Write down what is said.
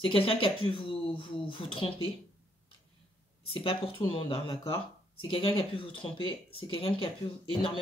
C'est quelqu'un qui a pu vous tromper. C'est pas pour tout le monde, hein, d'accord? C'est quelqu'un qui a pu vous tromper. C'est quelqu'un qui a pu énormément.